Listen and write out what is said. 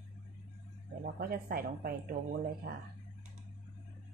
เดี๋ยวเราก็จะใส่ลงไปตัววุ้นเลยค่ะ